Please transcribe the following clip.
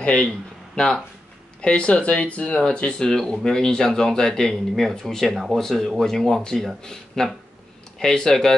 黑蚁。那黑色这一只呢，其实我没有印象中在电影里面有出现啊，或是我已经忘记了。那黑色跟